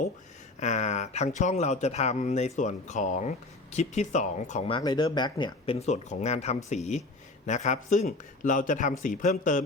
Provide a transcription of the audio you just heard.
ทางช่องเราจะทำในส่วนของคลิปที่ 2 ของ Mask Rider Black เนี่ยเป็นส่วนของงานทำสีนะครับ ซึ่งเราจะทำสีเพิ่มเติม